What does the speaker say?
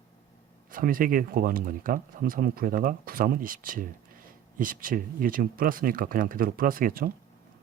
3이 3개 곱하는 거니까 3, 3은 9에다가 9, 3은 27. 27. 이게 지금 플러스니까 그냥 그대로 플러스겠죠?